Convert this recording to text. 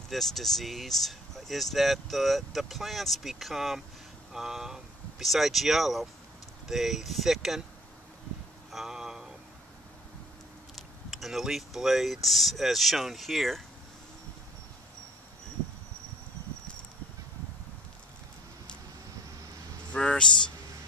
This disease is that the plants become, besides yellow, they thicken, and the leaf blades, as shown here, versus